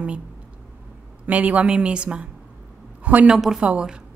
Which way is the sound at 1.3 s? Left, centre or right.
Right.